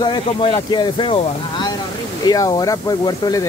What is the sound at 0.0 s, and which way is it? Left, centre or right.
Speech, left.